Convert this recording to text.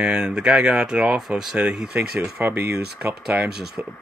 And the guy got it off of said he thinks it was probably used a couple times and